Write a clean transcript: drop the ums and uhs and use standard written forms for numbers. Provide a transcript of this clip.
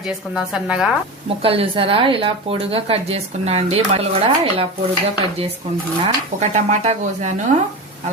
చేసుకుందాం సన్నగా. ముక్కలు చూసారా, ఇలా పొడుగా కట్ చేసుకున్నా అండి. ముక్కలు కూడా ఇలా పొడుగా కట్ చేసుకుంటున్నా. ఒక టమాటా కోసాను.